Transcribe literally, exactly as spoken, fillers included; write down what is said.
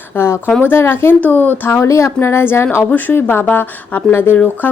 ক্ষমতা রাখেন তো তাহলেই আপনারা যান, অবশ্যই বাবা আপনাদের রক্ষা।